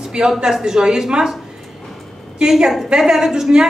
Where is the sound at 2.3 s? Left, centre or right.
Centre.